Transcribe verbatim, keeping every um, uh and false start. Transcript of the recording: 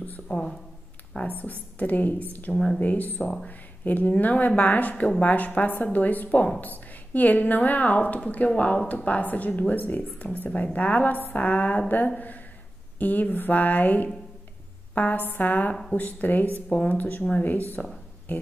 Ó, passa os três de uma vez só. Ele não é baixo, porque o baixo passa dois pontos. E ele não é alto, porque o alto passa de duas vezes. Então, você vai dar a laçada e vai passar os três pontos de uma vez só.